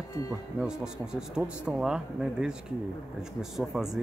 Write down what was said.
Tuba, né? Os nossos concertos todos estão lá, né? Desde que a gente começou a fazer.